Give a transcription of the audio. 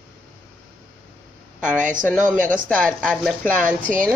Alright, so now I'm going to start add my plantain.